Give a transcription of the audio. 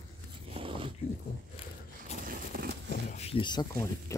On va vérifier ça quand elle est.